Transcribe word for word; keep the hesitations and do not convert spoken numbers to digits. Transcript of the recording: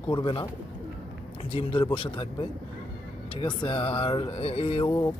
করবে না, জিম ধরে বসে থাকবে, ঠিক আছে। আর ও।